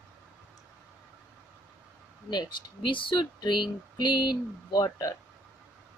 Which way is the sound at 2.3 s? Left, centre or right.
Left.